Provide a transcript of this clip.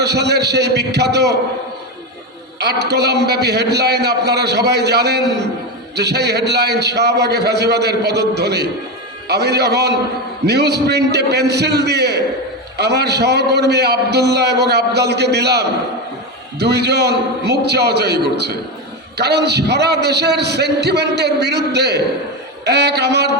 সালের সেই বিখ্যাত ৮ কলাম ব্যাপী হেডলাইন আপনারা সবাই জানেন যে সেই হেডলাইন শাহবাগে ফ্যাসিবাদের পদধ্বনি। আমি যখন নিউজ প্রিন্টে পেন্সিল দিয়ে আমার সহকর্মী আবদুল্লাহ এবং আবদালকে দিলাম, দুইজন মুখ চাওয়াচাই করছে, কারণ সারা দেশের সেন্টিমেন্টের বিরুদ্ধে এক আমার।